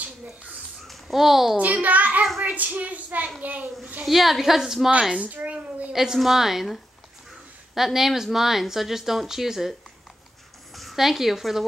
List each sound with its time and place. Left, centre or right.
0.0 s a sound: right
0.8 s a child's voice: centre
1.6 s a woman's voice: right
4.0 s a woman's voice: centre
5.2 s a woman's voice: right
5.9 s a woman's voice: centre